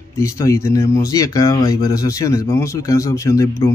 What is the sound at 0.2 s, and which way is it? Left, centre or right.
Speech, centre.